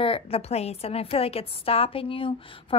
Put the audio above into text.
The place, and I feel like it's stopping you from